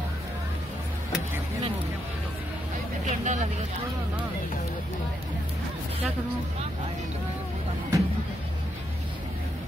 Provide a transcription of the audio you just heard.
ठंडा लग रहा है थोड़ा ना, क्या करूँ?